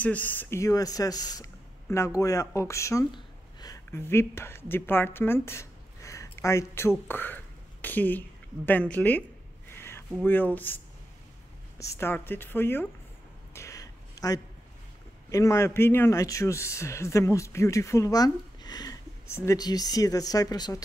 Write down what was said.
This is USS Nagoya auction, VIP department. I took Key Bentley. We'll start it for you. In my opinion, I choose the most beautiful one. So that you see that Cypress.